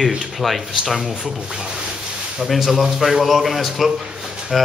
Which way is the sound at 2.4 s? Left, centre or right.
Centre.